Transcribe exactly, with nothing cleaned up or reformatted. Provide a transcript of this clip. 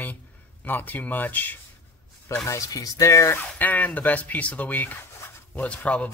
Not too much, but nice piece there. And the best piece of the week was probably